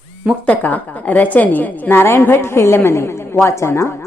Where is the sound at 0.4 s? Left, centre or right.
Left.